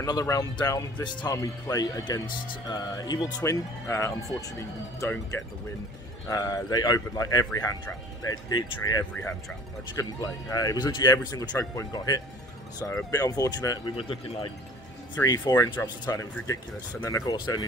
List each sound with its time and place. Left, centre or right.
0.0 s a man's voice: centre
9.1 s a man's voice: centre